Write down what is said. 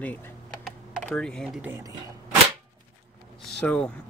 Neat. Pretty handy dandy. So